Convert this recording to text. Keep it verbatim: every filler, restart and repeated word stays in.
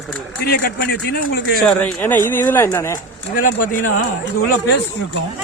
திரியை கட் பண்ணி வச்சீங்கன்னா உங்களுக்கு. சரி, ரைட். என்ன இது? இதெல்லாம் என்னண்ணே? இதெல்லாம் பார்த்தீங்கன்னா இது உள்ள பேஸ்ட் இருக்கும்.